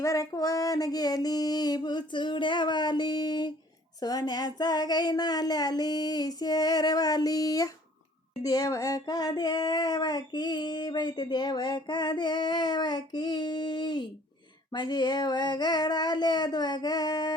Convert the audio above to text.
वर कोण गेली बुचुड्यावाली, सोन्याचा गैना ल्याली शेरवाली. देव का देवकी बैत देव का देवकी, माझे वगडाले दोघ.